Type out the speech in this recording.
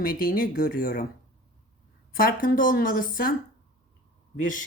Görüyorum. Farkında olmalısın. Bir